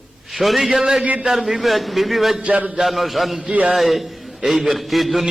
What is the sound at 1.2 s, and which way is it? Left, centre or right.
A man's voice, centre.